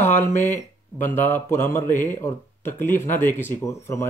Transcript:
हाल में बंदा पुरअमन रहे और तकलीफ़ ना दे किसी को। फरमाया।